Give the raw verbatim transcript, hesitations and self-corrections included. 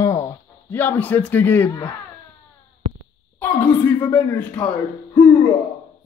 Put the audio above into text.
Oh, die habe ich jetzt gegeben. Aggressive Männlichkeit. Hua.